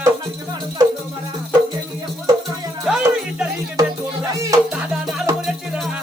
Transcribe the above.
మంచివాడు తండ్రు మరా, ఏమి ఎప్పుడు నాయనా? ఇద్దరికి పెద్దోడురా, దాదా నాలుగు రెడ్డిరా.